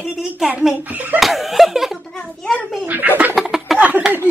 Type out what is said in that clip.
Criticarme. Para odiarme.